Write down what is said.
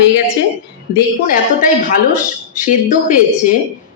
হয়ে গেছে। দেখুন এতটাই ভালো সেদ্ধ হয়েছে।